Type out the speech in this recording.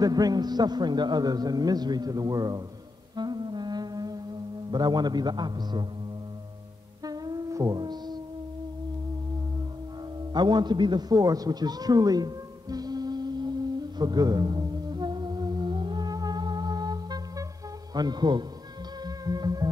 That brings suffering to others and misery to the world. But I want to be the opposite force. I want to be the force which is truly for good. Unquote.